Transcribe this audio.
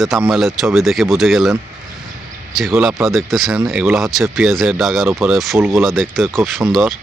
থাম্বনেলের ছবি দেখে বুঝে গেলেন যেগুলো আপনারা দেখতেছেন এগুলো হচ্ছে পেঁয়াজের ডাগার উপরে ফুলগুলা দেখতে খুব সুন্দর।